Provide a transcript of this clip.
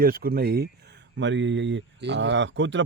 చేసుకున్నాయి. మరి కోతుల.